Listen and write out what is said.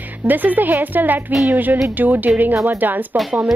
This is the hairstyle that we usually do during our dance performance.